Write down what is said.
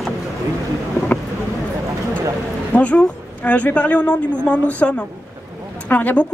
Bonjour, je vais parler au nom du mouvement Nous Sommes. Alors, il y a beaucoup